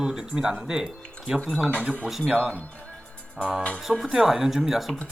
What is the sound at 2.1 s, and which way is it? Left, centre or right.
Speech, centre.